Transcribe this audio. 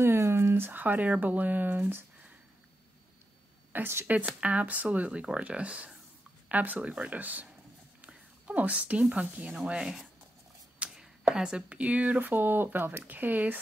Balloons, hot air balloons. It's absolutely gorgeous. Absolutely gorgeous. Almost steampunky in a way. Has a beautiful velvet case.